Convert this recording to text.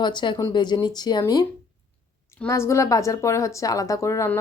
হচ্ছে এখন ভেজে নিচ্ছি আমি। মাছগুলো ভাজার পরে হচ্ছে আলাদা করে রান্না।